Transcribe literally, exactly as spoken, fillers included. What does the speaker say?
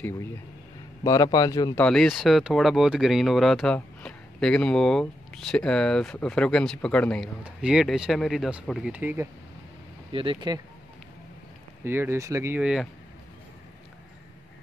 हुई है। बारह पाँच उनतालीस थोड़ा बहुत ग्रीन हो रहा था, लेकिन वो फ्रिक्वेंसी पकड़ नहीं रहा था। ये डिश है मेरी दस फुट की, ठीक है। ये देखें, ये डिश लगी हुई है।